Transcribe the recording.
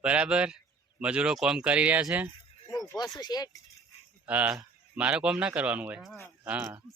બરાબર, મજૂરો કોમ કરી રહ્યા છે. હું ઊભો છું શેઠ. હા, મારે કોમ ના કરવાનું હોય. હા.